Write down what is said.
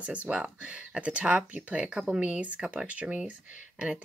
As well. At the top, you play a couple me's, a couple extra me's, and at